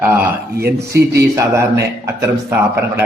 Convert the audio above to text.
NCTE സാധാരണ അത്തരം സ്ഥാപനങ്ങളെ.